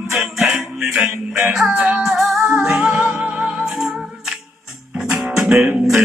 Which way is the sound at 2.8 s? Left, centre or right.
Right.